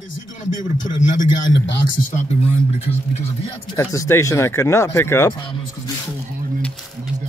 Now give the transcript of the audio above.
Is he going to be able to put another guy in the box to stop the run? Because if he has to That's a station I could not pick up. Problems because we call Hardman.